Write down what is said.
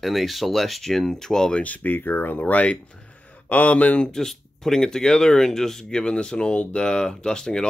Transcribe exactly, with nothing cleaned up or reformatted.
And a Celestion twelve inch speaker on the right. Um, and just putting it together and just giving this an old uh, dusting it